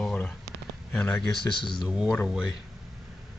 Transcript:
Florida. And I guess this is the waterway.